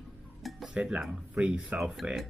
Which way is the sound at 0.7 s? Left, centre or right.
Right.